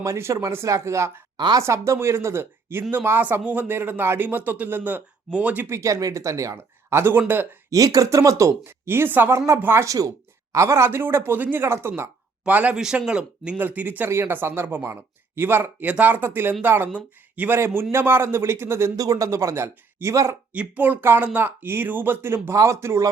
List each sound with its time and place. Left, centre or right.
0.0 s speech: right
5.6 s speech: right
6.9 s speech: right
7.7 s speech: right
8.6 s speech: right
9.8 s speech: right
12.5 s speech: right
12.7 s speech: centre
13.6 s speech: right
17.5 s speech: right
18.9 s speech: right
19.3 s speech: right
20.5 s speech: right